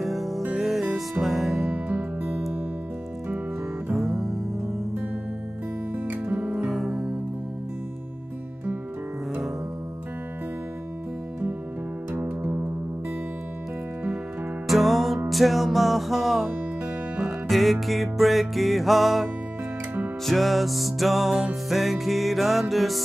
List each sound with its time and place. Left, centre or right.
0.0 s music: centre
1.7 s music: right
3.9 s music: centre
6.0 s music: right
6.4 s music: centre
6.7 s music: centre
14.7 s music: centre
20.2 s music: centre